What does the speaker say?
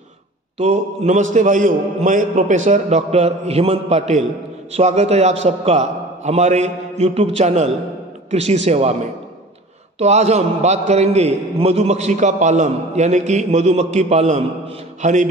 तो नमस्ते भाइयों, मैं प्रोफेसर डॉक्टर हेमंत पाटिल, स्वागत है आप सबका हमारे YouTube channel कृषि सेवा में। तो आज हम बात करेंगे मधुमक्खी का पालन यानी कि मधुमक्खी पालन, हनी।